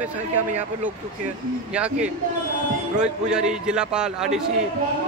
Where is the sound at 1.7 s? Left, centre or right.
Centre.